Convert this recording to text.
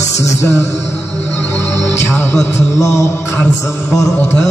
Sizdan Ka'ba tillo qarzim bor, ota.